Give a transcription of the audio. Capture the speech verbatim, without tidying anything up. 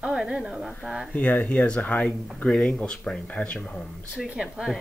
Oh, I didn't know about that. He has, he has a high grade ankle sprain, Patrick Mahomes. So he can't play.